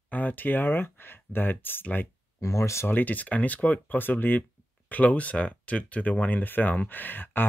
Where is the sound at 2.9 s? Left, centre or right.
Left.